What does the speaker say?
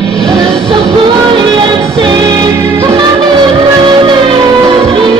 Sau cuối em xin tha thứ.